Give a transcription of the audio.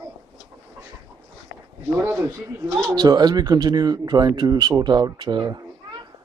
So as we continue trying to sort out